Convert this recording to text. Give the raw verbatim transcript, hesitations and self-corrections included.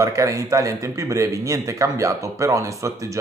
Sbarcare in Italia in tempi brevi, niente è cambiato però nel suo atteggiamento.